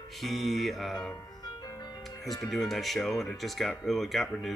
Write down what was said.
He has been doing that show, and it just got renewed.